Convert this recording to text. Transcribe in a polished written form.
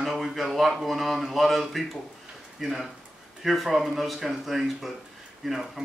I know we've got a lot going on and a lot of other people, you know, to hear from and those kind of things, but, you know, I'm